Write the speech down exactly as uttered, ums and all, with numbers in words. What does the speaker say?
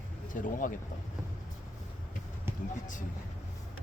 쟤 롱하겠다. 눈빛이.